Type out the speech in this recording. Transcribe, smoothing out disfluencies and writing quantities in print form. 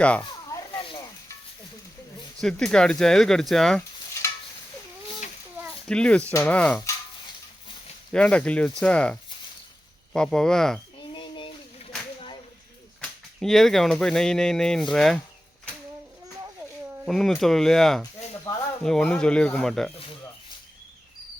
சித்திக்கா அடித்தான். எதுக்கு அடித்தான்? கிள்ளி வச்சிட்டானா? ஏன்டா கிள்ளி வச்சா பாப்பாவை? நீ எதுக்கு அவனை போய் நெய் நெய் நெய்ன்ற? ஒன்றுமே சொல்லலையா? நீ ஒன்றும் சொல்லியிருக்க மாட்ட.